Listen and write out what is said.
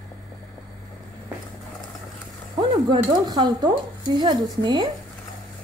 ونقعدوا نخلطوا في هادو اثنين.